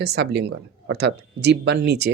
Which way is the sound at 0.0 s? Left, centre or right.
Right.